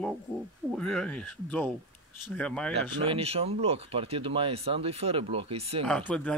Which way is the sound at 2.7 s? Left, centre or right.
Centre.